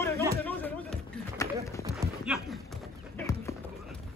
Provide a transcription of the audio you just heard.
Yeah.